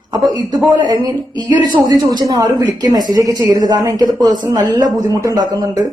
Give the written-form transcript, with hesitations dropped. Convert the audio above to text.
അപ്പൊ ഇതുപോലെ, I mean, ഈ ഒരു ചോദ്യം ചോദിച്ചാൽ ആരും വിളിക്കുകയും മെസ്സേജ് ഒക്കെ ചെയ്യരുത്. കാരണം എനിക്കത് പേഴ്സണൽ നല്ല ബുദ്ധിമുട്ടുണ്ടാക്കുന്നുണ്ട്.